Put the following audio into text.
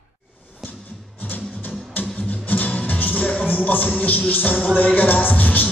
Je voudrais pas vous penser que je suis juste un gros dégueulasse.